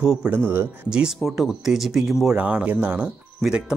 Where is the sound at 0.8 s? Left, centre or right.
Centre.